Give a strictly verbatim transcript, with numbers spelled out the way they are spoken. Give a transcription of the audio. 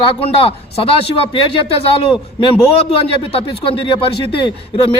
రాకుండా సదాశివ పేరు చెప్తే చాలు మేము పోవద్దు అని చెప్పి తప్పించుకొని తిరిగే పరిస్థితి ఈరోజు.